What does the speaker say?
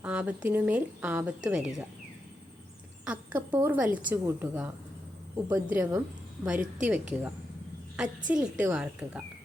ആപത്തിനുമേൽ ആപത്ത് വരിക. അക്കപ്പോർ വലിച്ചുകൂട്ടുക, ഉപദ്രവം വരുത്തിവയ്ക്കുക. അച്ചിലിട്ട് വാർക്കുക.